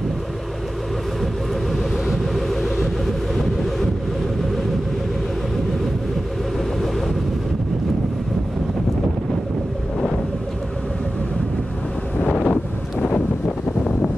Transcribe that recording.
(no speech)